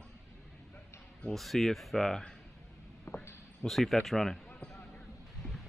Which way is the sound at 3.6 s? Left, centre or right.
Centre.